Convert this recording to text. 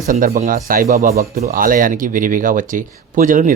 సందర్భంగా సాయిబాబా భక్తులు ఆలయానికి విరివిగా వచ్చి పూజలు.